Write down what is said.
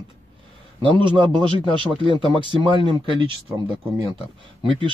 Нам нужно обложить нашего клиента максимальным количеством документов. Мы пишем